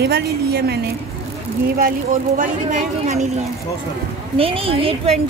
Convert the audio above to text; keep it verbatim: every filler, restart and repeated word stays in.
ये वाली ली है मैंने, ये वाली और वो वाली दिखाएं जो मैंने ली है। सौ सौ। नहीं नहीं, ये ट्वेंटी।